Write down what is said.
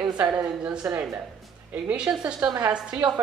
Inside an engine cylinder. Ignition system has three of